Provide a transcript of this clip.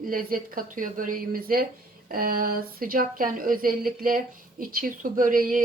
Lezzet katıyor böreğimize. Sıcakken özellikle içi su böreği.